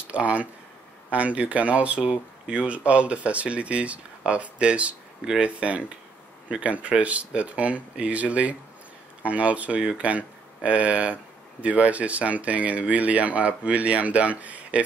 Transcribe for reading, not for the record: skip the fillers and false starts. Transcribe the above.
On, and you can also use all the facilities of this great thing. You can press that home easily, and also you can device is something in volume up, volume down. If